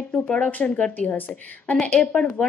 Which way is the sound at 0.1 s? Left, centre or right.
Left.